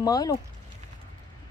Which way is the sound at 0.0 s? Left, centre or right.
Centre.